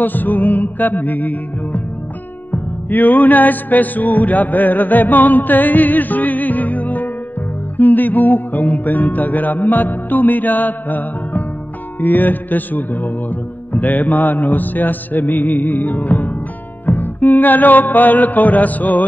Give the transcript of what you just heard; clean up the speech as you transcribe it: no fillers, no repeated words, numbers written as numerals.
Un camino y una espesura verde monte y río dibuja un pentagrama tu mirada y este sudor de mano se hace mío. Galopa el corazón.